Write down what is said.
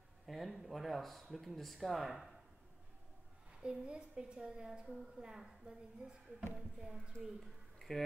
And what else? Look in the sky. In this picture there are two clouds, but in this picture there are three. Okay.